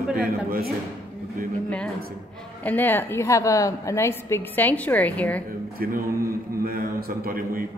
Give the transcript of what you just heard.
Being a blessing. Being a Amen. Blessing. And then you have a nice big sanctuary here. Tiene un santuario muy